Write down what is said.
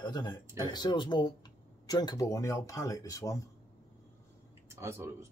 Doesn't it? Yeah. And it feels more drinkable on the old palate, this one. I thought it was.